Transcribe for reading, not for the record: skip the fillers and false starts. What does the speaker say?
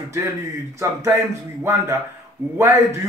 To tell you, sometimes we wonder, why do you